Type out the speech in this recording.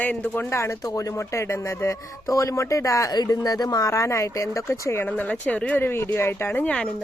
എന്തുകൊണ്ടാണ് തോലുമുട്ട ഇടുന്നത്, തോലുമുട്ട ഇടുന്നത് മാറാനായിട്ട് എന്തൊക്കെ ചെയ്യണം എന്നുള്ള ചെറിയൊരു വീഡിയോ ആയിട്ടാണ് ഞാനിന്ന്.